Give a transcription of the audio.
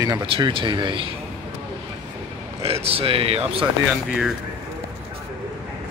Number 2 TV. Let's see, upside down view.